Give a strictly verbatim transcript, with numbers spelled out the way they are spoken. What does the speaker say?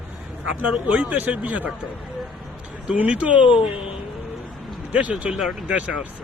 আপনার ওই দেশের ভিসা থাকতে হবে। তো উনি তো দেশে চলে দেশে আসছে।